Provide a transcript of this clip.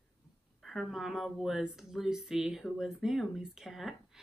Her mama was Lucy, who was Naomi's cat.